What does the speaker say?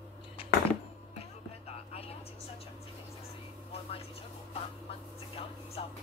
喺 Foodpanda 嗌領展商場指定食肆，外賣自取滿150蚊，即減50。